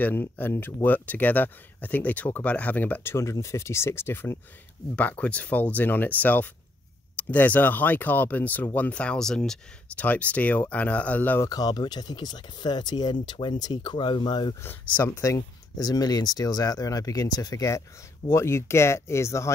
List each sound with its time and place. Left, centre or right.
0.0 s speech: left; by 9.6 s centre
9.9 s speech: centre
11.4 s speech: left
14.9 s speech: left
15.1 s speech: left
18.3 s speech: left